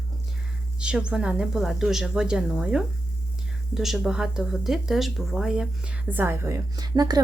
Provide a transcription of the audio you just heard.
Щоб вона не була дуже водяною, дуже багато води теж буває зайвою.